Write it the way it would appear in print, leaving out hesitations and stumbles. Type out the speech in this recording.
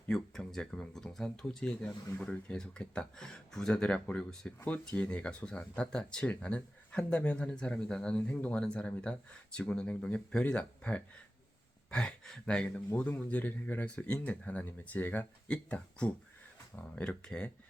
6. 경제, 금융, 부동산, 토지에 대한 공부를 계속했다. 부자들의 악보를 읽을 수 있고 DNA가 솟아난다. 7. 나는 한다면 하는 사람이다. 나는 행동하는 사람이다. 지구는 행동의 별이다. 8. 나에게는 모든 문제를 해결할 수 있는 하나님의 지혜가 있다. 9. 이렇게.